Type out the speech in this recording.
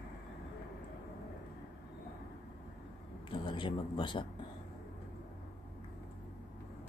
Tagal siya magbasa.